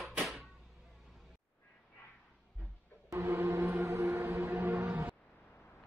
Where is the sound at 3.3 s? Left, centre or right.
Right.